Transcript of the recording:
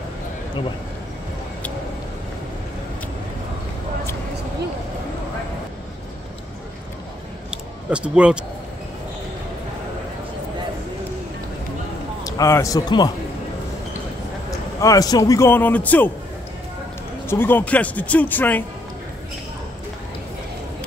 All right. That's the world. All right, so come on. All right, so we going on the 2. So we gonna catch the 2 train.